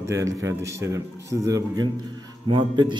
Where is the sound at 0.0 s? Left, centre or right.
Centre.